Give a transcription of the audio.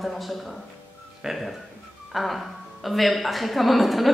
מתנה שלך. בסדר. ואחרי כמה מתנות.